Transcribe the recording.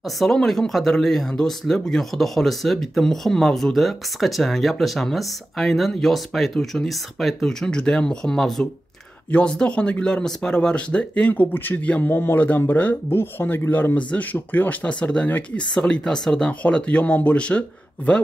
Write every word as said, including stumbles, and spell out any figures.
Assalomu alaykum, qadrli do'stlar. Bugun xudo xolisi bitta muhim mavzuda qisqacha gaplashamiz. Aynan yoz payti uchun, issiq payti uchun juda ham muhim mavzu. Yozda xonagullarimiz parvarishida eng ko'p uchraydigan muammolardan biri bu xonagullarimizni shu quyosh ta'siridan yoki issiqlik ta'siridan holati yomon bo'lishi va